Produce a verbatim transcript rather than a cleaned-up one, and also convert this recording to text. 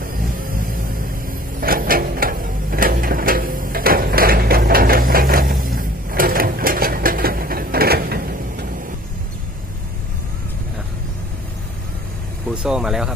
ฟูโซ่มาแล้วครับ